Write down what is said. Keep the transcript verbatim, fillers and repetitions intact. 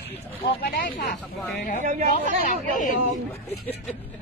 ออกมาได้ค่ะ โอเคครับ ยองๆข้างหลังไม่เห็น